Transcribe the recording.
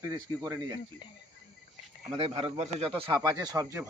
Rescue করে নিয়ে যাচ্ছি। আমাদের ভারতবর্ষে যত সাপ আছে সবচেয়ে।